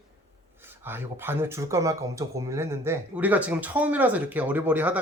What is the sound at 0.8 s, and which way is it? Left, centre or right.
Speech, centre.